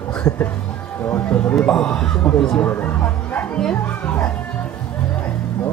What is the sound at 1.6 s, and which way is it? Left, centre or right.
Speech, centre.